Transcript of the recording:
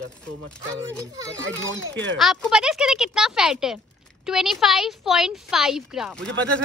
So much calories, but I don't care. आपको पता है इसके अंदर कितना फैट है? 25.5 ग्राम। मुझे पता है।